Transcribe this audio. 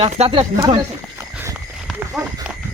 তাড়াতাড়ি আসেন, তাড়াতাড়ি আসেন।